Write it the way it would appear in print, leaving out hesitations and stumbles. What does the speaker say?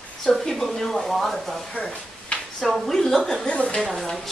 So people knew a lot about her. So we look a little bit alike.